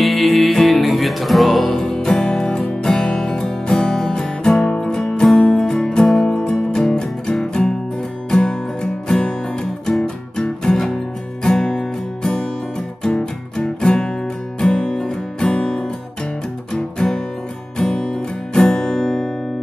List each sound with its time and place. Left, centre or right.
0.0 s music: centre
1.7 s music: centre
6.0 s music: centre
6.3 s music: centre